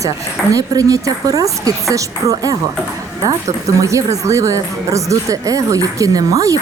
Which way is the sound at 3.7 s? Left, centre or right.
Right.